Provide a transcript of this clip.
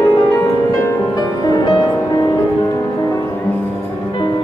(no speech)